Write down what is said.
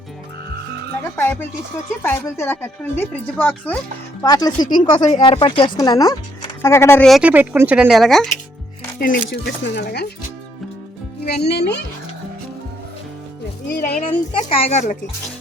ఇలాగ పైపులు తీసుకొచ్చి పైపులతో ఇలా కట్టుకుంది. ఫ్రిడ్జ్ బాక్స్ వాటిలో సిట్టింగ్ కోసం ఏర్పాటు చేసుకున్నాను. నాకు అక్కడ రేకులు పెట్టుకుని చూడండి ఎలాగా నేను మీకు చూపిస్తున్నాను. అలాగా ఇవన్నీ ఈ లైన్ అంతా కాయగూరలకి.